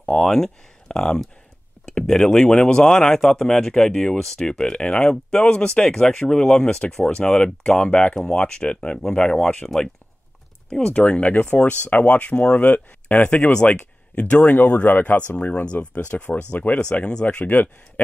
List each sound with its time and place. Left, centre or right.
0.1 s speech: centre
5.4 s speech: left
5.8 s speech: centre
6.4 s speech: left
10.9 s speech: left
13.7 s speech: left
17.5 s speech: left